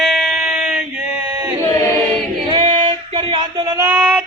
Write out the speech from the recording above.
शेतकरी आंदोलनात.